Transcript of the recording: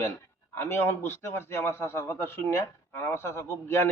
আমি এখন বুঝতে পারছি আমার চাচার কথা শুনে, কারণ আমার চাচা খুব জ্ঞানী।